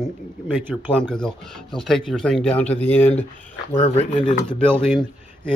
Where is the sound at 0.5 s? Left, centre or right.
Centre.